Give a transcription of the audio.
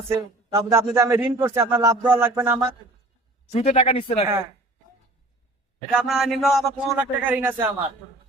আছে, তারপরে আপনি যে আমি ঋণ করছি, আপনার লাভ দেওয়া লাগবে না আমার? সুদে টাকা নিচ্ছে না? হ্যাঁ, এটা আপনার নিম্ন আবার 15 লাখ টাকা ঋণ আছে আমার।